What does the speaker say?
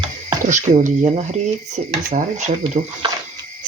Трошки олія нагріється, і зараз вже буду.